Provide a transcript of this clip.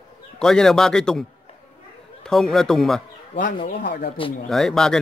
Coi như là ba cây tùng. Thông là tùng mà. Vâng, nó có họ nhà Tùng mà. Đấy, ba cây.